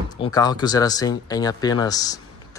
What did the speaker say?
Um carro que o 0 a 100 é em apenas